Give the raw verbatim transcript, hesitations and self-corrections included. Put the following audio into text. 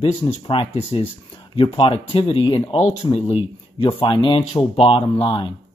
Business practices, your productivity, and ultimately your financial bottom line.